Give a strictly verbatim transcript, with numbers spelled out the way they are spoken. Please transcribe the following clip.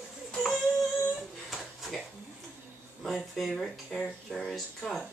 Okay. My favorite character is Gus.